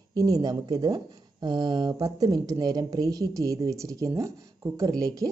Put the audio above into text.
ഇനി നമുക്കിത് 10 മിനിറ്റ് നേരം പ്രീഹീറ്റ് ചെയ്ത് വെച്ചിരിക്കുന്ന കുക്കറിലേക്ക്.